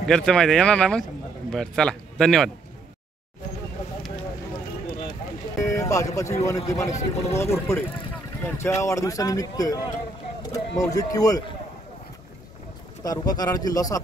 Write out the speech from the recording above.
घरचं माहिती आहे. येणार ना मग? बरं, चला, धन्यवाद. भाजपाचे युवा नेते माननीय श्री मनोजदादा घोरपडे यांच्या वाढदिवसानिमित्त मौजे किवळ, तालुका कराड, जिल्हा सातारा.